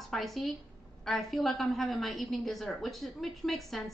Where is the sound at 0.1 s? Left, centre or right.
Centre.